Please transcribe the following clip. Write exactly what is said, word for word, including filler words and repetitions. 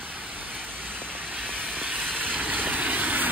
(no speech)